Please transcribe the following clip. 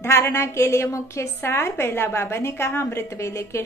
धारणा के लिए मुख्य सार। पहला, बाबा ने कहा अमृत वेले के।